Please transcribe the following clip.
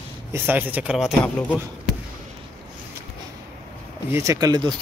इस साइड से चेक करवाते हैं आप लोगों को। ये चेक कर ले दोस्तों।